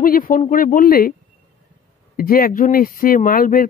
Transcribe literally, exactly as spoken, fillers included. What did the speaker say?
তুমি যে ফোন করে বললে যে একজন এসছে মাল বের।